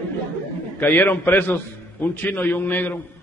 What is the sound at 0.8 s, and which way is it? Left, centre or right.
A man's voice, left.